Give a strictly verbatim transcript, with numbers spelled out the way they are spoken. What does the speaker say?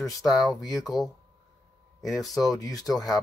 Style vehicle? And if so, do you still have